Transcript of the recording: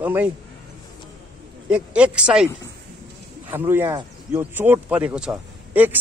एकदमै एक साइड हाम्रो यहाँ यो चोट परेको छ, एक।